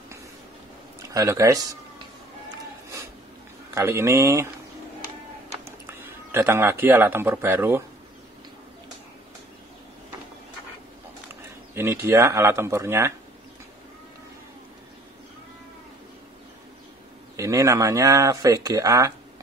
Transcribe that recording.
Halo guys, kali ini datang lagi alat tempur baru. Ini dia alat tempurnya. Ini namanya VGA.